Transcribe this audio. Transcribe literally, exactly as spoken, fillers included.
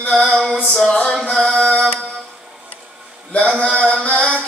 إلا وسعها لها ما.